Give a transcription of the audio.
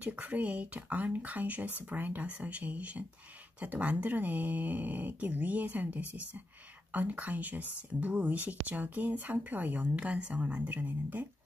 To create unconscious brand association. 자, 또 만들어내기 위해 사용될 수 있어요. Unconscious, 무의식적인 상표와 연관성을 만들어내는데.